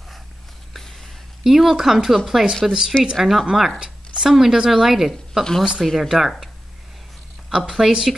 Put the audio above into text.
You will come to a place where the streets are not marked. Some windows are lighted, but mostly they're dark. A place you